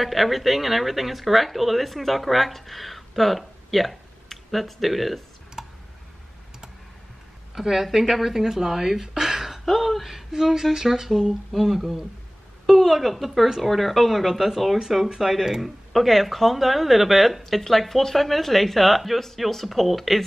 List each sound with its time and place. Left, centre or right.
0.0 s speech: centre
5.6 s tick: centre
7.5 s speech: centre
9.7 s speech: centre
15.9 s speech: centre